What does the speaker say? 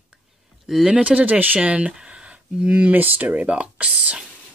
Limited edition mystery box.